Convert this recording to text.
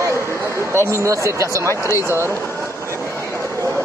Terminando cedo, já são mais 3 horas.